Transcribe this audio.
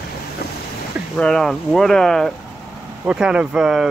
Right on. What kind of